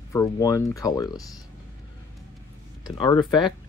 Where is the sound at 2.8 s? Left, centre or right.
Centre.